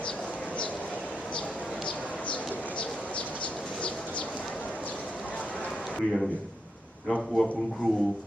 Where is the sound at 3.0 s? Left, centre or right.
Left.